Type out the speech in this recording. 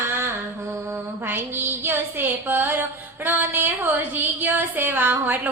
હો, ભાંગી ગયો છે પરોણો ને હોજી ગયો છે વાહો. એટલું.